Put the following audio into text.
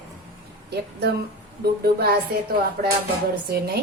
એકદમ ડૂબડૂબા હશે તો આપણા બગડશે નહીં.